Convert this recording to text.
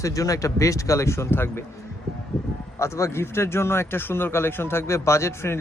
জন্য একটা best collection থাকবে, অথবা গিফটের জন্য একটা সুন্দর কালেকশন থাকবে, বাজেট ফ্রেন্ডলি।